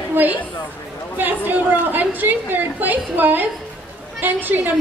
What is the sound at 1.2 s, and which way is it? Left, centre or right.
Chatter, right.